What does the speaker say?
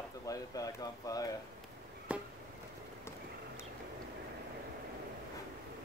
To light it back on fire.